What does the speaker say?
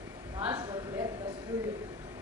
Масло, хлеб, кастрюлю.